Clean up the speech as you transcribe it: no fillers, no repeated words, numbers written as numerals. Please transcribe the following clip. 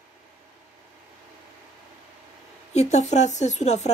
Y esta frase es una frase.